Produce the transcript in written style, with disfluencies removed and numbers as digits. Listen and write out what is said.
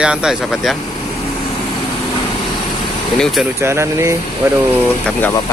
Rianta ya sahabat ya. Ini hujan-hujanan ini, waduh, tapi nggak apa-apa.